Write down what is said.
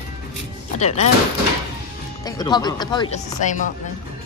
I don't know. I think they're probably just the same, aren't they?